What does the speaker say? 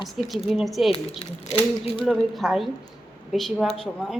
আজকে টিফিন হচ্ছে এই রুটি। এই রুটিগুলো আমি খাই বেশিরভাগ সময়।